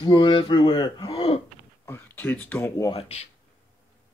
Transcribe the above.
Blood everywhere. Kids don't watch.